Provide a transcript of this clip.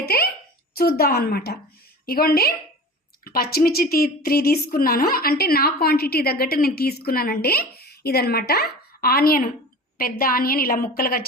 అయితే చూద్దాం అనమాట. ఇగోండి, పచ్చిమిర్చి 3 తీసుకున్నాను. అంటే నా క్వాంటిటీ తగ్గట్టు నేను తీసుకున్నానండి. ఇదనమాట. ఆనియన్, పెద్ద ఆనియన్ ఇలా ముక్కలుగా.